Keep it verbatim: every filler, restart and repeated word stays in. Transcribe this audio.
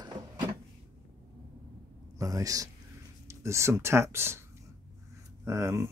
Nice. There's some taps um,